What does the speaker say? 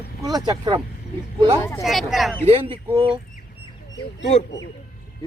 దిక్కుల చక్రం. దిక్కుల చక్రం. ఇదేం దిక్కు? తూర్పు.